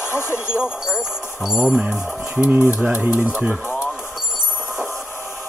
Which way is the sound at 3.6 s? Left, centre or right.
Left.